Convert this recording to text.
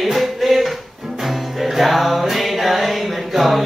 ลิบๆแต่ดาวไหนๆมันก็